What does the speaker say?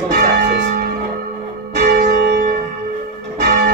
Axis.